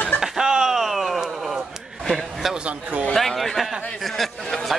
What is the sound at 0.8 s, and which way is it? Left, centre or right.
A man's voice, centre.